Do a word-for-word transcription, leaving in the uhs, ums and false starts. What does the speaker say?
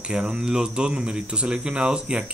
Quedaron los dos numeritos seleccionados y aquí.